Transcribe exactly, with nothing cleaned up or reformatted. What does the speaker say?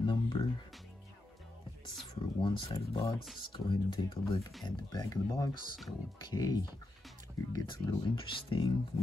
Number. It's for one side of the box. Let's go ahead and take a look at the back of the box. Okay, here it gets a little interesting.